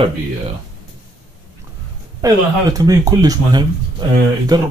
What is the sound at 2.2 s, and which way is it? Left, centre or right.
Speech, centre.